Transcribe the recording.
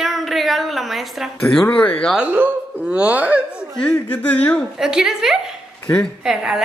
Un regalo la maestra. ¿Te dio un regalo? What? ¿Qué te dio? ¿Lo quieres ver? ¿Qué? A ver, a la